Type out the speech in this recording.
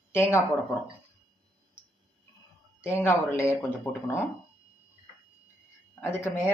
தேங்காய் போட போகிறோம். தேங்காய் ஒரு லேயர் கொஞ்சம் போட்டுக்கணும். அதுக்கு மேலே.